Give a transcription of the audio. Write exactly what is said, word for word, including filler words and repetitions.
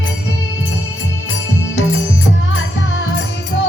ध्याता.